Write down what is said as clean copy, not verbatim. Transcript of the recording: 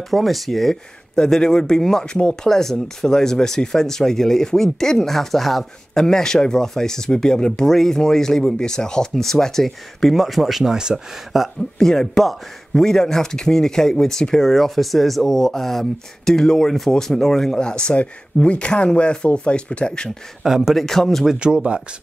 Promise you that it would be much more pleasant for those of us who fence regularly if we didn't have to have a mesh over our faces. We'd be able to breathe more easily, wouldn't be so hot and sweaty, be much, much nicer. But we don't have to communicate with superior officers or do law enforcement or anything like that. So we can wear full face protection, but it comes with drawbacks.